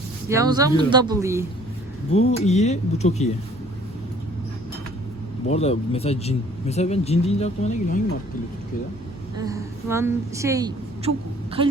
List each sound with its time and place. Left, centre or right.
0.3 s a woman's voice: centre
2.1 s speech: centre
5.5 s speech: centre
9.5 s a woman's voice: centre